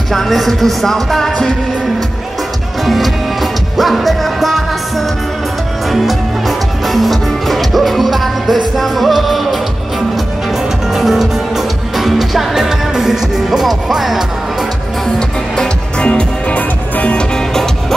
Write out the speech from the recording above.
Já nem sinto saudade, guardei meu coração, tô curado desse amor, já nem lembro de ti. Vamos ao fire.